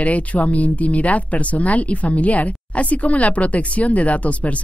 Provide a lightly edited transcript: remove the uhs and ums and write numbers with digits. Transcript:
Derecho a mi intimidad personal y familiar, así como la protección de datos personales.